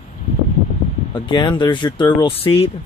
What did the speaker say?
Again, there's your third row seat.